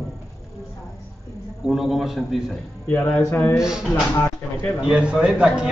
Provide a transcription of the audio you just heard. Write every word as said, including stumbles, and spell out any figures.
uno coma ochenta y seis. Y ahora esa es la A que me queda, ¿no? Y eso es de aquí.